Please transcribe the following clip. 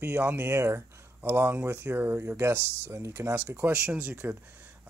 Be on the air along with your guests, and you can ask questions. You could